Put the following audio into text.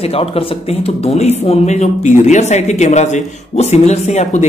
Checkout कर सकते हैं। तो दोनों ही फोन में जो रियर साइड के कैमरा से वो सिमिलर से ही आपको।